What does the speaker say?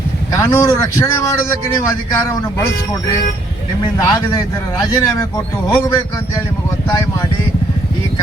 ಕಾನೂನು ರಕ್ಷಣೆ ಮಾಡೋದಕ್ಕೆ ನೀವು ಅಧಿಕಾರವನ್ನು ಬಳಸ್ಕೊಡ್ರಿ. ನಿಮ್ಮಿಂದ ಆಗದೇ ಇದ್ದರೆ ರಾಜೀನಾಮೆ ಕೊಟ್ಟು ಹೋಗಬೇಕು ಅಂತೇಳಿ ನಿಮಗೆ ಒತ್ತಾಯ ಮಾಡಿ ಈ.